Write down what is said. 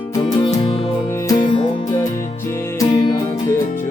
덩그러니 혼자 있진 않겠죠.